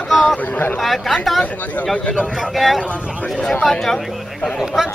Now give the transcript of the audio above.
個簡單又而隆重嘅少少頒獎。